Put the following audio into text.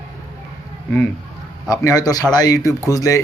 আপনি হয়তো সারা ইউটিউব খুঁজলে।